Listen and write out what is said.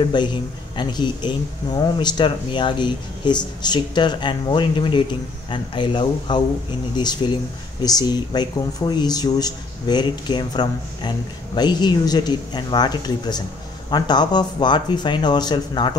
By him, and he ain't no Mr. Miyagi. He's stricter and more intimidating, and I love how in this film we see why Kung Fu is used, where it came from, and why he used it and what it represents. On top of what we find ourselves not